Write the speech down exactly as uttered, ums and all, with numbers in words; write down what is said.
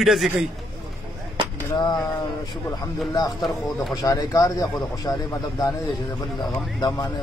ډزې کوي. دا شکر الحمدلله، اختر خو د خوشحالۍ کار دی، خو د خوشحالۍ مطلب دا نه دی چې د بل غم دا معنی.